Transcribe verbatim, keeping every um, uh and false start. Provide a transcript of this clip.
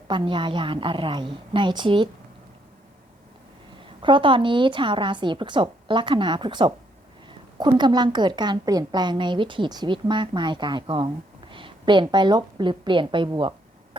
ปัญญาญาณอะไรในชีวิต เพราะตอนนี้ชาวราศีพฤษภลัคนาพฤษภ คุณกำลังเกิดการเปลี่ยนแปลงในวิถีชีวิตมากมายก่ายกอง เปลี่ยนไปลบหรือเปลี่ยนไปบวก